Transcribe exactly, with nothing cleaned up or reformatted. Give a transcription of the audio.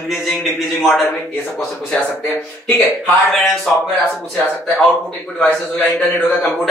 Increasing decreasing order में, ये सब क्वेश्चन पूछे जा सकते हैं, ठीक है। Hardware and software आपसे पूछे जा सकता है, output input devices हो गया, इंटरनेट हो गया, कंप्यूटर।